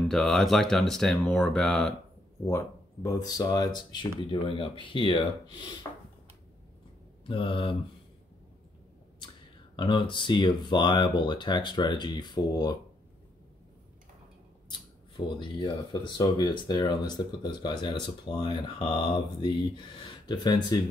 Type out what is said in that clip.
And I'd like to understand more about what both sides should be doing up here. I don't see a viable attack strategy for the Soviets there unless they put those guys out of supply and halve the defensive.